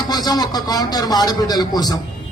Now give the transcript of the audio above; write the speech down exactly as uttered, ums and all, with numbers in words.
కోసం, ఒక కౌంటర్ మా ఆడబిడ్డల కోసం.